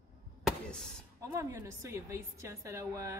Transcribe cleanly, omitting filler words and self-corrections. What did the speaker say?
Yes. Omwami ono so ye vice chancellor wa.